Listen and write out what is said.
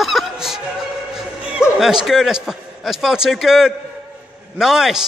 That's good. That's far too good. Nice.